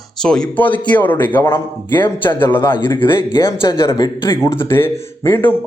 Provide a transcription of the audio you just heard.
So இப்போதைக்கு அவருடைய கவனம் கேம் சேஞ்சரில் தான் இருக்குது. கேம் சேஞ்சரை வெற்றி கொடுத்துட்டு மீண்டும்